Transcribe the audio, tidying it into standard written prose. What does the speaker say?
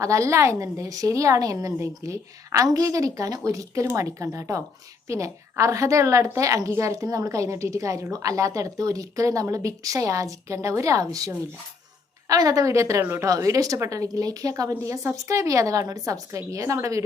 അതല്ല എന്നുണ്ട്, ശരിയാണ് എന്നുണ്ടെങ്കിൽ അംഗീകരിക്കാൻ ഒരിക്കലും മടിക്കണ്ട കേട്ടോ. പിന്നെ അർഹതയുള്ളിടത്തെ അംഗീകാരത്തിന് നമ്മൾ കൈനീട്ടിയിട്ട് കാര്യമുള്ളൂ. അല്ലാത്തടത്ത് ഒരിക്കലും നമ്മൾ ഭിക്ഷ യാചിക്കേണ്ട ഒരു ആവശ്യവുമില്ല. അപ്പോൾ ഇന്നത്തെ വീഡിയോ ഇത്രയേ ഉള്ളൂ കേട്ടോ. വീഡിയോ ഇഷ്ടപ്പെട്ടിട്ടുണ്ടെങ്കിൽ ലൈക്ക് ചെയ്യുക, കമൻറ്റ് ചെയ്യുക, സബ്സ്ക്രൈബ് ചെയ്യാതെ കാണുന്നവർ സബ്സ്ക്രൈബ് ചെയ്യുക. നമ്മുടെ വീഡിയോ.